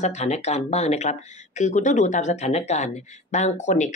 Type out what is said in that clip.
สถานการณ์บ้างนะครับ คือคุณต้องดูตามสถานการณ์ บางคนเนี่ย